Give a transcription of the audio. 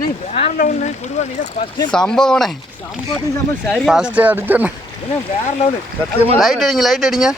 வேற லெவல்னு கொடுவா நீ தான் ஃபர்ஸ்ட். சம்பவம்னே. சம்பவத்துக்கு சம்பவம் சரியா. ஃபர்ஸ்ட் அடிச்சோன்னே. என்ன வேற லெவலு. லைட் அடிங்க, லைட் அடிங்க.